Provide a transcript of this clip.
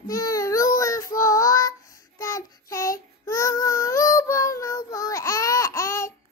Rule for that.